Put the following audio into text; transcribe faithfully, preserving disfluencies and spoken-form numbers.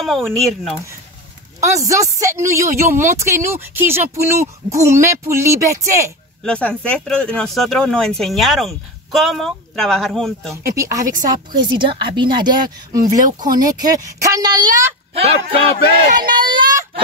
Unirnos. An zansèt nou yo, yo montre nou ki jan pou nou goumen pou libète. Los ancestros de nosotros nos enseñaron cómo trabajar juntos. Epi avèk sa, Prezidan Abinader, m vle ou konnen ke kanal la Pap kanpe! Kanal la.